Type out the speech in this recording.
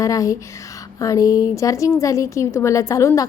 आहे आणि चार्जिंग झाली की तुम्हाला चालून दाखव.